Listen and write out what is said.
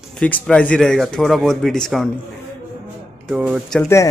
Fix price ही रहेगा, थोड़ा बहुत भी डिस्काउंट नहीं। तो चलते हैं।